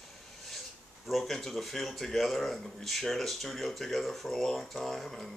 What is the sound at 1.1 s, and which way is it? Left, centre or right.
Speech, centre.